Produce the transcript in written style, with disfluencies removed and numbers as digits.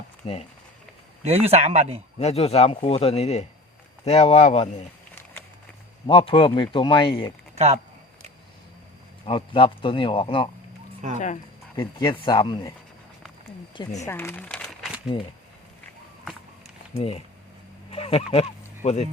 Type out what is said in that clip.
นี่ เหลืออยู่สามบัดนี่ เนี่ยอยู่สามคู่เท่านี้ดิ แต่ว่าบัดนี้มาเพิ่มอีกตัวใหม่อีก ครับ เอาดับตัวนี้ออกเนาะ ครับ จ้ะ เป็น 73 นี่ เป็น 73 นี่ นี่ บ่ได้